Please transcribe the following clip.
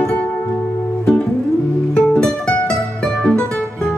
(no speech)